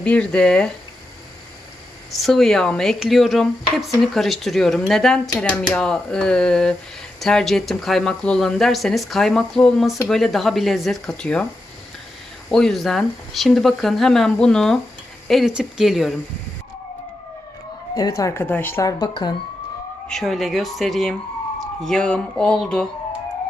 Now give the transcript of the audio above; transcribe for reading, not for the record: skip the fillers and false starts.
Bir de sıvı yağımı ekliyorum. Hepsini karıştırıyorum. Neden tereyağı tercih ettim kaymaklı olanı derseniz, kaymaklı olması böyle daha bir lezzet katıyor. O yüzden şimdi bakın hemen bunu eritip geliyorum. Evet arkadaşlar, bakın şöyle göstereyim. Yağım oldu.